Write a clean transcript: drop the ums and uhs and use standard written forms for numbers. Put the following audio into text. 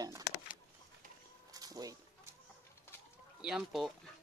Yan po. Wait. Yan po.